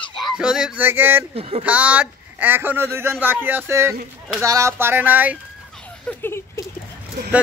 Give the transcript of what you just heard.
Sajib second, third. এখনো দুইজন বাকি আছে যারা পারে নাই। তো।